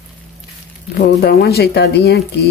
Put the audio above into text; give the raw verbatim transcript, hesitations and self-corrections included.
Vou dar uma ajeitadinha aqui.